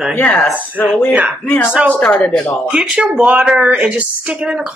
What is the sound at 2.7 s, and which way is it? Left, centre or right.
A woman's voice, centre.